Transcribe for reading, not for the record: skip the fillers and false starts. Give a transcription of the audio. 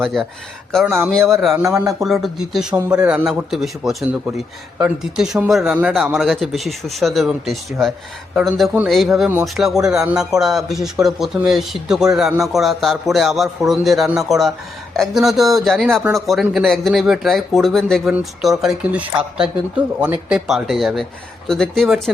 ভাজা। কারণ আমি আবার রান্নাবান্না করলে একটু দ্বিতীয় সোমবারে রান্না করতে বেশি পছন্দ করি, কারণ দ্বিতীয় সোমবারে রান্নাটা আমার কাছে বেশি সুস্বাদু এবং টেস্টি হয়। কারণ দেখুন, এইভাবে মশলা করে রান্না করা, বিশেষ করে প্রথমে সিদ্ধ করে রান্না করা, তারপরে আবার ফোড়ন দিয়ে রান্না করা, একদিন হয়তো জানি না আপনারা করেন কিনা, একদিন এইভাবে ট্রাই করবেন, দেখবেন তরকারি কিন্তু স্বাদটা কিন্তু অনেকটাই পাল্টে যাবে। তো দেখতেই পাচ্ছেন।